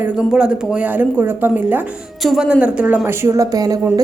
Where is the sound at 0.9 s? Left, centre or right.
Right.